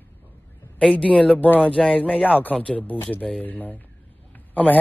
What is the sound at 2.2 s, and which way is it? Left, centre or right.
Speech, left.